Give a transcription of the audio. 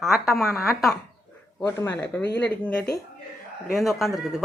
ஆட்டமான ஆட்டம் ஓட்டு மேலே. இப்போ வெயில் அடிக்குங்காட்டி இப்படி வந்து உட்காந்துருக்குது.